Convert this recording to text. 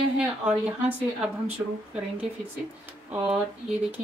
है और यहाँ से अब हम शुरू करेंगे फिर से। और ये देखिए।